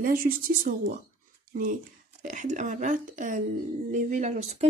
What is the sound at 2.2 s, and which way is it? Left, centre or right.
Speech, right.